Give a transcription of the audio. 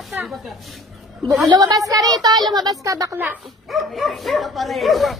Lumabas ka rito, lumabas ka, bakla.